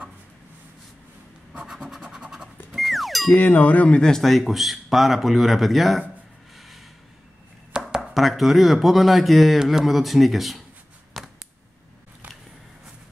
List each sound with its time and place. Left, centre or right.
1.7 s scratch: centre
2.0 s music: centre
3.3 s a sound: left
4.0 s speech: centre
7.9 s speech: centre
11.1 s a sound: centre